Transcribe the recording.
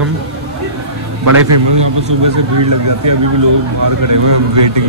हम बड़े फेमस, यहाँ पर सुबह से भीड़ लग जाती है, अभी भी लोग बाहर खड़े हुए हैं, हम वेटिंग।